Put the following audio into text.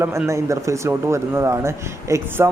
എന്ന ഇന്റർഫേസിലോട്ട് വരുന്നതാണ്. എക്സാം.